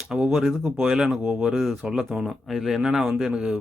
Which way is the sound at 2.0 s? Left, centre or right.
Centre.